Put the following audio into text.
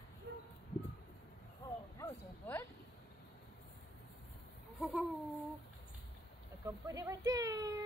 Oh, that was so good. Ooh, I can put it right there.